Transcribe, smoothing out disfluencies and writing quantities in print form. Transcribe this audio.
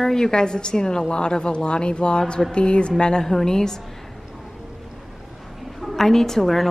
You guys have seen in a lot of Alani vlogs with these Menehunes. I need to learn a